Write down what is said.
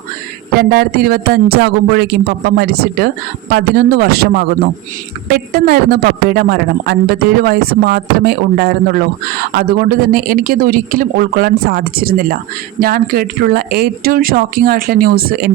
2025 ആകുമ്പോഴേക്കും പപ്പ മരിച്ചിട്ട് 11 വർഷമാകുന്നു. പെട്ടെന്നായിരുന്നു പപ്പയുടെ മരണം. 57 വയസ്സ് മാത്രമേ ഉണ്ടായിരുന്നുള്ളൂ. അതുകൊണ്ട് തന്നെ എനിക്കത് ഒരിക്കലും ഉൾക്കൊള്ളാൻ സാധിച്ചിരുന്നില്ല. ഞാൻ കേട്ടിട്ടുള്ള ഏറ്റവും ഷോക്കിംഗ് ആയിട്ടുള്ള ന്യൂസ് എന്റെ